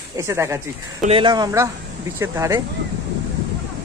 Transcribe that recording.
এসে দেখাচ্ছি। চলে এলাম আমরা বিচের ধারে।